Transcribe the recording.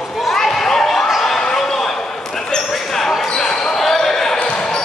That's it, bring it back, bring it back.